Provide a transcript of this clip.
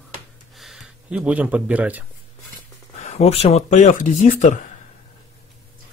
И будем подбирать. В общем, отпаяв резистор,